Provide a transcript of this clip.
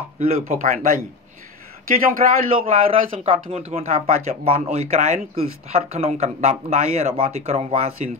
លើភពផែនដី។ ជាចុងក្រោយ លោកឡាវរ៉ូវសង្កត់ធ្ងន់ធ្ងរថា បច្ចុប្បន្នអ៊ុយក្រែនគឺស្ថិតក្នុងកណ្ដាប់ដៃរបស់ទីក្រុងវ៉ាស៊ីន